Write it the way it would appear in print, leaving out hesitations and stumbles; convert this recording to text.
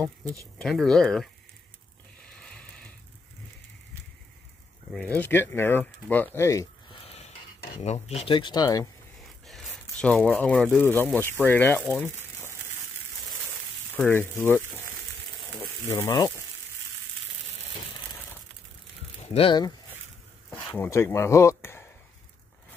It's tender there. I mean, it's getting there, but hey, you know, it just takes time. So what I'm going to do is I'm going to spray that one. Pretty good amount. Then I'm going to take my hook.